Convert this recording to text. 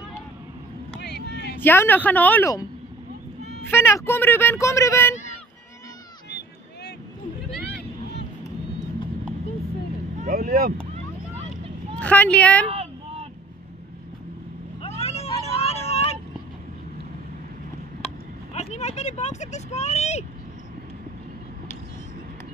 Jou nou gaan haal hom. Vinnig, kom Ruben, kom Ruben. Go Liam. Gaan Liam. As niemand by die boks op te skaar nie.